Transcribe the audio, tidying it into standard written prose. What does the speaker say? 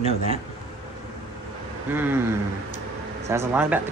Know that. Says a lot about the